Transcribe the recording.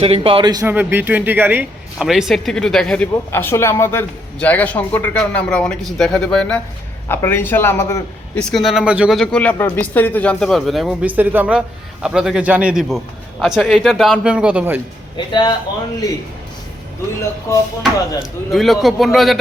Steering পাওয়ার হবে B20 গাড়ি। আমরা এই সাইড থেকে একটু দেখা দিব। আসলে আমাদের জায়গা সংকটের কারণে আমরা অনেক কিছু দেখাতে পারি না। আপনারা ইনশাল্লাহ আমাদের স্ক্রিনের নাম্বার যোগাযোগ করলে আপনারা বিস্তারিত জানতে পারবেন এবং বিস্তারিত আমরা আপনাদেরকে জানিয়ে দিব। আচ্ছা, এইটা ডাউন পেমেন্ট কত ভাই? এটা অনলি 2,15,000। 2,15,000।